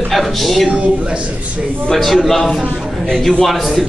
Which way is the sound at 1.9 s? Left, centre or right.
Centre.